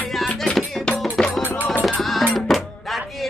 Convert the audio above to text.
দেখিব। ডাকি।